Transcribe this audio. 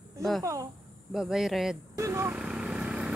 Ayun pa oh. Bye-bye, Red. Ayun oh.